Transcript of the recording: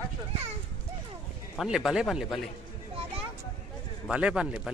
ಪನ್ಲೆ ಬಲೆ ಪನ್ಲೆ ಬಲೆ ಬಲೆ ಪನ್ಲೆ ಬಲೆ.